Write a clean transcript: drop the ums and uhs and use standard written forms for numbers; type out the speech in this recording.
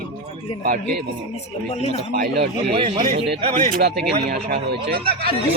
পার্কে এবং রীতিমতো পাইলট দিয়ে সিংহদের ত্রিপুরা থেকে নিয়ে আসা হয়েছে।